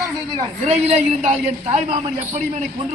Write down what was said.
சிறையிலே இருந்தால் என் தாய் மாமன் எப்படியும் என்னை கொன்று.